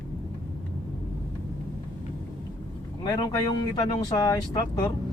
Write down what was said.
Kung mayroon kayong itanong sa instructor,